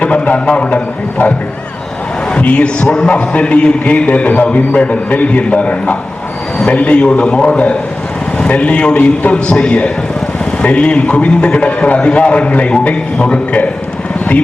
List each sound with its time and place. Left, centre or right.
0.0 s a man's voice: left
2.4 s a man's voice: left
2.8 s a man's voice: centre